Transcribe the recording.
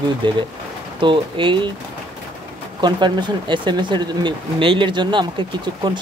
দেবে। তো এই কনফার্মেশন SMS এর মেইলের জন্য আমাকে কিছুক্ষণ।